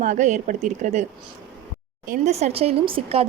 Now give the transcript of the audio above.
ஏற்படுத்தியிருக்கிறது. எந்த சர்ச்சையிலும் சிக்காத.